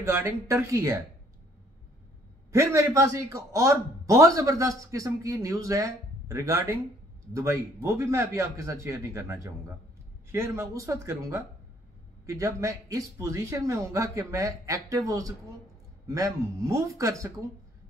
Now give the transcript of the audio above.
Regarding Turkey है। फिर मेरे पास एक और बहुत जबरदस्त किस्म की न्यूज है रिगार्डिंग दुबई, वो भी मैं अभी आपके साथ शेयर नहीं करना चाहूंगा। शेयर मैं उस वक्त करूंगा कि जब मैं इस पोजीशन में होऊंगा कि मैं एक्टिव हो सकूं, मैं मूव कर सकूं।